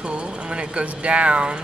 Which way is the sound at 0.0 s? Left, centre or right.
Right.